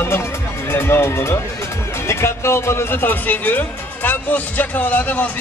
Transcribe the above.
Anladım ne olduğunu. Dikkatli olmanızı tavsiye ediyorum. Hem bu sıcak havalarda vazgeçilmez.